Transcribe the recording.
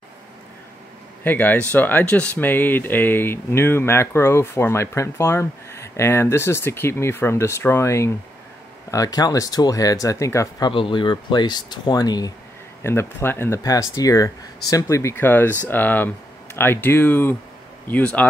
Hey guys, so I just made a new macro for my print farm, and this is to keep me from destroying countless tool heads. I think I've probably replaced 20 in the past year, simply because I do use